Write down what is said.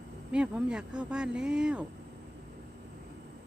แม่ผมอยากเข้าบ้านแล้ว